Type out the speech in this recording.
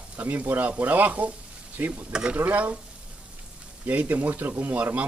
También por abajo, ¿sí? Del otro lado. Y ahí te muestro cómo armamos.